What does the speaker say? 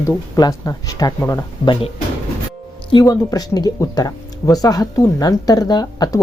ಒಂದು ಕ್ಲಾಸ್ನ ಸ್ಟಾರ್ಟ್ ಮಾಡೋಣ ಬನ್ನಿ. ಈ ಒಂದು ಪ್ರಶ್ನೆಗೆ ಉತ್ತರ, ವಸಾಹತು ನಂತರದ ಅಥವಾ.